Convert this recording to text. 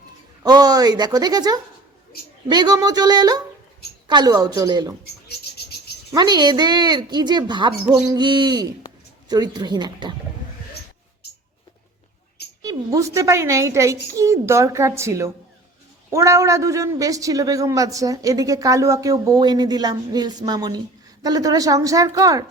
ওই দেখো, দেখেছো, বেগমও চলে এলো, কালুয়াও চলে এলো। মানে এদের কি যে ভাবভঙ্গি, চরিত্রহীন একটা। বুঝতে পারি না এইটাই কি দরকার ছিল। ওরা ওরা দুজন বেশ ছিল বেগম বাদশা, এদিকে কালুয়াকেও বউ এনে দিলাম রিলস মামনি, তাহলে তোরা সংসার কর।